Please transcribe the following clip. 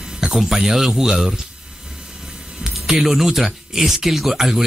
Acompañado de un jugador que lo nutra. Es que al